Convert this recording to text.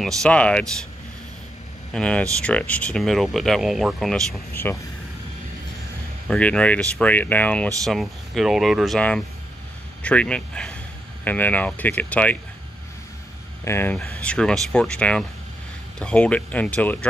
On the sides, and I stretched to the middle, but that won't work on this one. So we're getting ready to spray it down with some good old Odorzyme treatment, and then I'll kick it tight and screw my supports down to hold it until it dries.